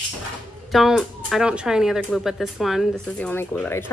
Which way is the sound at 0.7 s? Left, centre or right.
Centre.